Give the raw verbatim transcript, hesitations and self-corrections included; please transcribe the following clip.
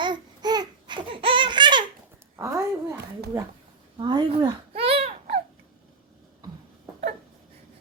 아이고야, 아이고야, 아이고야.